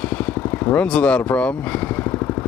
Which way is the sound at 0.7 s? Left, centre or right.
Centre.